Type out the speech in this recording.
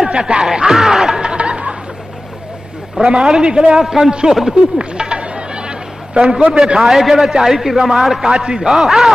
चटा है। रामायण निकले कंचोदू तनको दिखाए के ना चाहिए कि रामायण का चीज है।